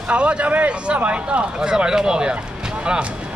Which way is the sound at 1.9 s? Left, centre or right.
Centre.